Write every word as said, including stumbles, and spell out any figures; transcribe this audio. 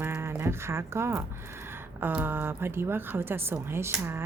มานะคะก็ เอ่อพอดีว่าเขาจะส่งให้ช้า